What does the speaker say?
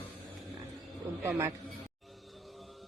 Umpama.